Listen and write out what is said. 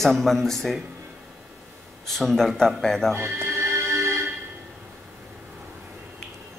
संबंध से सुंदरता पैदा होती है।